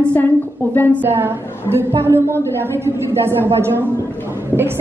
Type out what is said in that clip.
25 au 20 de Parlement de la République d'Azerbaïdjan.